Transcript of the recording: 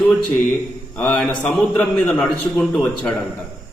చూచి ఆయన సముద్రం మీద నడుచుకుంటూ వచ్చాడంట.